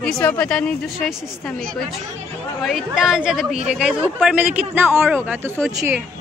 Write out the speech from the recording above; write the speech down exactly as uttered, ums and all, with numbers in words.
इस बार पता नहीं दूसरा ही सिस्टम है कुछ। और इतना ज़्यादा भीड़ है गाइस, ऊपर में तो कितना और होगा तो सोचिए।